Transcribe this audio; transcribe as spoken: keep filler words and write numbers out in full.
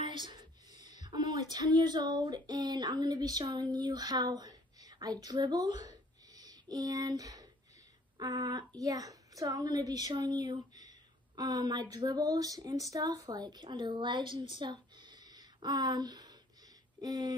Guys, I'm only ten years old, and I'm gonna be showing you how I dribble, and uh, yeah, so I'm gonna be showing you um, my dribbles and stuff, like under the legs and stuff, um, and.